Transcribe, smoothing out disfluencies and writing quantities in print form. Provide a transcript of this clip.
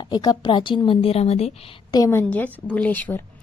एका प्राचीन मंदिरामध्ये, ते म्हणजेच भुलेश्वर.